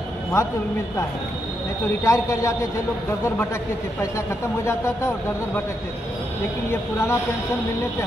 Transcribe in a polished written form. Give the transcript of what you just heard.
महत्व मिलता है। नहीं तो रिटायर कर जाते थे लोग, दर दर भटकते थे, पैसा खत्म हो जाता था और दर दर भटकते थे। लेकिन ये पुराना पेंशन मिलने से।